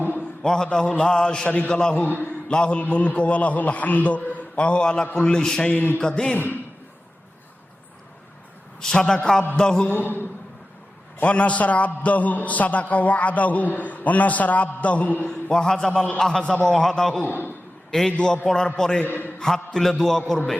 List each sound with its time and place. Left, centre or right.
0.4 s a man's voice: centre
1.5 s a man's voice: left
1.7 s a man's voice: centre
5.6 s a man's voice: left
6.0 s a man's voice: centre
6.3 s a man's voice: left
8.8 s a man's voice: centre
9.9 s a man's voice: left
11.2 s a man's voice: left
15.3 s a man's voice: centre
15.9 s a man's voice: left
16.1 s a man's voice: centre